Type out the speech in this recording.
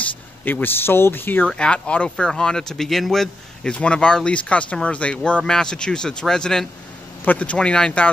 It was sold here at AutoFair Honda to begin with. It's one of our lease customers. They were a Massachusetts resident, put the 29,000